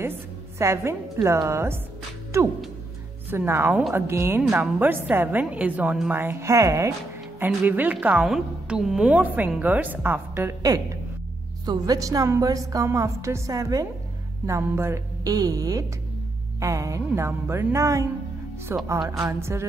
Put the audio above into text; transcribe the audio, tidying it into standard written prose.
Is 7 plus 2. So now again number 7 is on my head and we will count 2 more fingers after it. So which numbers come after 7? Number 8 and number 9. So our answer